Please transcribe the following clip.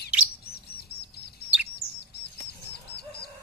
(no speech)